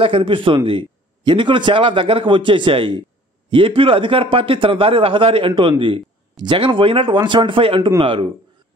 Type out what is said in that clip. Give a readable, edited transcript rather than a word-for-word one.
కనిపిస్తోంది. ఎన్నికలు చాలా దగ్గరకు వచ్చేశాయి. ఏపీలో అధికార పార్టీ తన దారి రహదారి అంటోంది. జగన్ why not 175 అంటున్నారు.